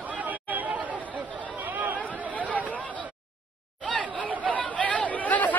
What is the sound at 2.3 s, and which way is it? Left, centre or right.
Chatter, left.